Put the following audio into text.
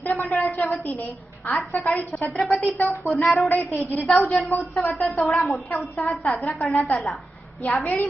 मंडळाच्या वतीने आज सकाळी छत्रपती चौक, पूर्णा रोड येथे जिजाऊ जन्मोत्सवाचा सोहळा मोठ्या उत्साहात साजरा करण्यात आला. यावेळी.